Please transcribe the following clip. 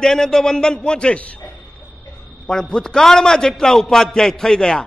ઉપાધ્યાયને તો વંદન પહોંચે જ, પણ ભૂતકાળમાં જેટલા ઉપાધ્યાય થઈ ગયા.